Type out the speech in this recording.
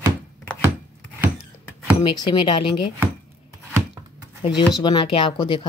तो मिक्सी में डालेंगे और जूस बना के आपको दिखा।